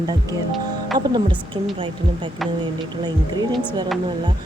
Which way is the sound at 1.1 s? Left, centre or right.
Right.